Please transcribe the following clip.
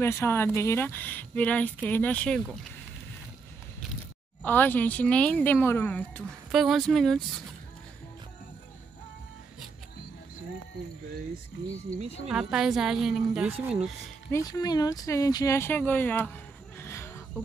Essa ladeira, virar à esquerda, chegou. Ó, gente, nem demorou muito. Foi alguns minutos. 5, 10, 15, 20 minutos. A paisagem linda. 20 minutos. 20 minutos a gente já chegou já. O